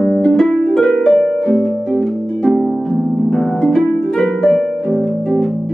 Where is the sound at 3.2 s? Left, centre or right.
Centre.